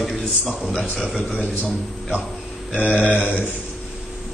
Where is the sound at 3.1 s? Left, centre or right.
Right.